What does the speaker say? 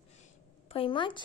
Поймать.